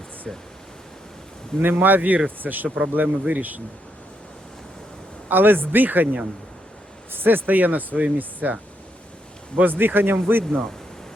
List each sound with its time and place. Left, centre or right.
0.3 s speech: centre
1.5 s speech: right
1.8 s speech: right
5.3 s speech: right
7.1 s speech: right
9.6 s speech: right